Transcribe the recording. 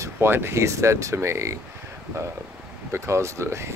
What he said to me, because